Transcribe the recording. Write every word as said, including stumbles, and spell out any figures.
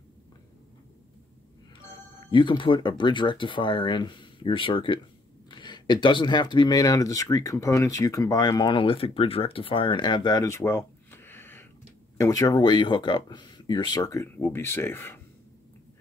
You can put a bridge rectifier in your circuit. It doesn't have to be made out of discrete components. You can buy a monolithic bridge rectifier and add that as well. And whichever way you hook up, your circuit will be safe.